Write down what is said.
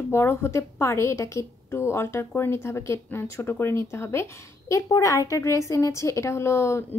বড় হতে পারে, এটাকে একটু অল্টার করে নিতে হবে, ছোট করে নিতে হবে। এরপরে আরেকটা ড্রেস এনেছে, এটা হলো